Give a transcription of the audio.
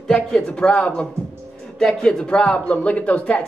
That kid's a problem. That kid's a problem. Look at those tats.